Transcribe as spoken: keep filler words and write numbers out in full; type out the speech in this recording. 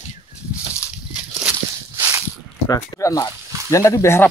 ନାଟ ଯେନ୍ଟାକି ବେହେରା।